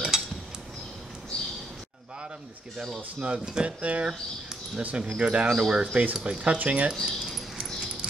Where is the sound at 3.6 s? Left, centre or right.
Right.